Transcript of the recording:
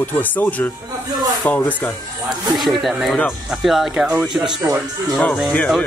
To a soldier, follow this guy. Appreciate that, man. No doubt. I feel like I owe it to the sport. You know what I mean? Yeah, owe it